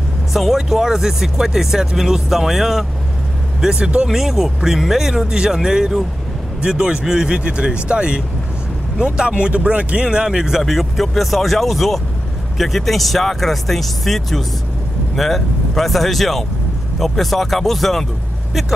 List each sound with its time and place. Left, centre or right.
0.3 s speech: centre
3.6 s speech: centre
4.1 s speech: centre; by 10.0 s right
10.0 s speech: centre